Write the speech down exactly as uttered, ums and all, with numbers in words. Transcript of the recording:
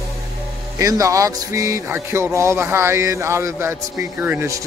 In the aux feed, I killed all the high end out of that speaker, and it's